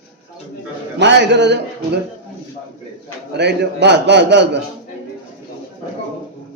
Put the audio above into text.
माया, इधर आ जाओ, उधर राइट जाओ, बस बस बस बस।